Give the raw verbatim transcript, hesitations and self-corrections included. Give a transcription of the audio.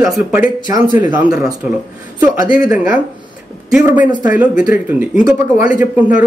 అసలు పడే ఛాన్సే లేదు ఆంధ్ర రాష్ట్రంలో. సో అదేవిధంగా తీవ్రమైన స్థాయిలో వ్యతిరేకత ఉంది. ఇంకో పక్క వాళ్ళే చెప్పుకుంటున్నారు.